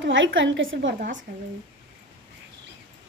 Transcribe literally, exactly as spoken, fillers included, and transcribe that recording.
भाई कन कैसे बर्दाश्त कर रही।